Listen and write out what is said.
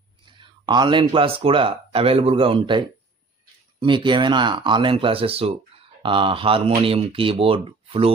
Online class కూడా అవైలబుల్గా ఉంటాయి. మీకు ఏమైనా online classes, harmonium, keyboard, flute.